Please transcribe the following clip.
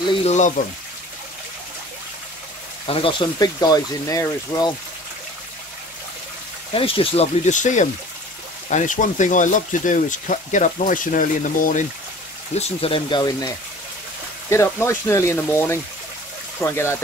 Love them. And I got some big guys in there as well. And it's just lovely to see them. And it's one thing I love to do is get up nice and early in the morning, listen to them go in there. Get up nice and early in the morning, try and get that.